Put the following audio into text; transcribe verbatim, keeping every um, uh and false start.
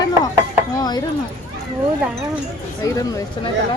ಹ್ಞೂ, ಐರನ್ನು. ಹೌದಾ? ಐರನ್ನು ಎಷ್ಟು ಚೆನ್ನಾಗೈತಲ್ಲ.